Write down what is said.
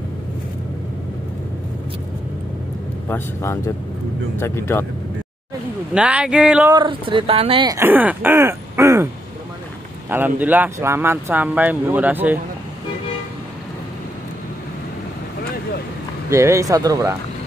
Pas lanjut cekidot. Nah, iki lur ceritane. Alhamdulillah selamat sampai Bungurasih. Dewe iso turu ora?